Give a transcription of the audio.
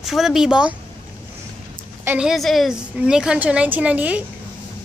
For the B-ball. And his is Nick Hunter 1998.